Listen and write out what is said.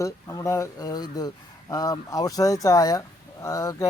നമ്മുടെ ഇത് ഔഷധ ചായ ഒക്കെ.